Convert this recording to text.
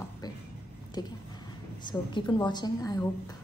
पे, ठीक है। So keep on watching, I hope.